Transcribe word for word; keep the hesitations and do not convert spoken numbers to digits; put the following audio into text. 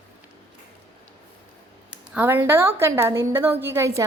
അവളുടെ നോക്കണ്ട, നിന്റെ നോക്കി കഴിച്ചാ.